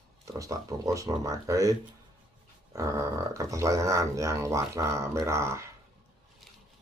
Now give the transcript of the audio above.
Terus tak bungkus memakai kertas layangan yang warna merah.